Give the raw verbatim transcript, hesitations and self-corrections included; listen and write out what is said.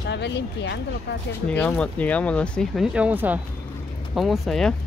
Tal vez limpiándolo cada cierto Digamos, digámoslo así. Venite, vamos a, vamos allá.